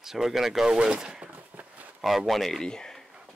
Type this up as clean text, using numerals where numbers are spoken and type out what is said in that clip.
So we're going to go with our 180.